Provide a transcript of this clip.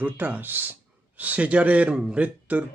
Brutus সিজারের মৃত্যুর।